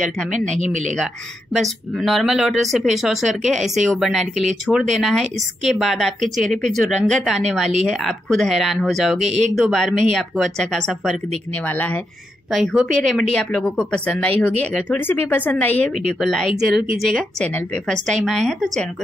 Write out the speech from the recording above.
हमें नहीं मिलेगा। बस नॉर्मल वाटर से फेस वॉश करके ऐसे ही ओवरनाइट के लिए छोड़ देना है। इसके बाद आपके चेहरे पे जो रंगत आने वाली है आप खुद हैरान हो जाओगे। एक दो बार में ही आपको अच्छा खासा फर्क दिखने वाला है। तो I hope ये रेमेडी आप लोगों को पसंद आई होगी। अगर थोड़ी सी भी पसंद आई है वीडियो को लाइक जरूर कीजिएगा। चैनल पे फर्स्ट टाइम आए हैं तो चैनल को